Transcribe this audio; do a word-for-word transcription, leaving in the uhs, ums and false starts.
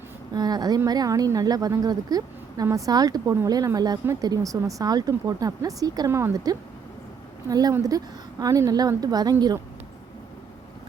அதே மாதிரி ஆனியன் நல்லா வதங்குறதுக்கு நம்ம சால்ட்டு போடணும் இல்லையா, நம்ம எல்லாருக்குமே தெரியும். ஸோ நான் சால்ட்டும் போட்டேன் அப்படின்னா சீக்கிரமாக வந்துட்டு நல்லா வந்துட்டு ஆனியன் நல்லா வந்துட்டு வதங்கிரும்.